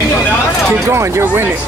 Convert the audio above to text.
Keep going, you're winning.